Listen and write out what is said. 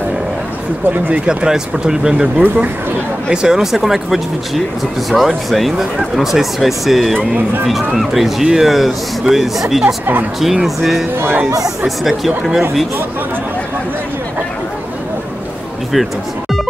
Vocês podem ver aqui atrás o portão de Brandemburgo. É isso aí, eu não sei como é que eu vou dividir os episódios ainda. Eu não sei se vai ser um vídeo com 3 dias, 2 vídeos com 15, mas esse daqui é o primeiro vídeo. Divirtam-se.